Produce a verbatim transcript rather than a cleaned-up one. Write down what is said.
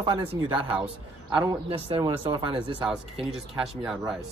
Financing you that house. I don't necessarily want to seller finance this house. Can you just cash me outright?